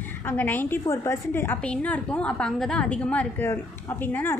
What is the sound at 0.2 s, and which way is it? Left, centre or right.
A woman's voice, left.